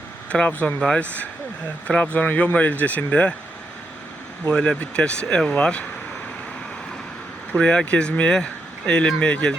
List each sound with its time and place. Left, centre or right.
0.3 s speech: centre
4.5 s speech: centre
7.5 s speech: centre